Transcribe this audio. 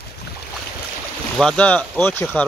Вода очень хорошая.